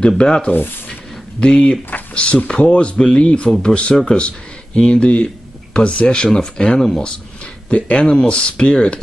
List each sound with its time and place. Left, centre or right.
0.2 s speech: centre